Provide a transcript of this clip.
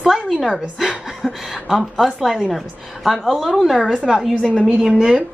Slightly nervous. I'm slightly nervous. I'm a little nervous about using the medium nib.